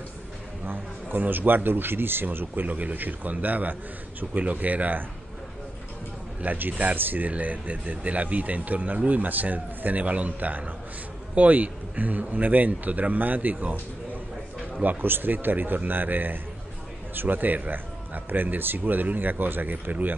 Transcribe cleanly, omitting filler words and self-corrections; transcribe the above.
no? Con uno sguardo lucidissimo su quello che lo circondava, su quello che era l'agitarsi della vita intorno a lui, ma se ne teneva lontano. Poi un evento drammatico lo ha costretto a ritornare sulla terra, a prendersi cura dell'unica cosa che per lui